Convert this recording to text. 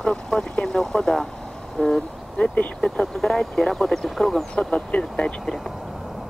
Круг по схеме ухода 2500 набирайте и работайте с кругом 123,4.